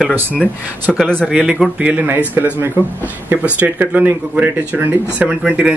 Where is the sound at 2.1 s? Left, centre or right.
Right.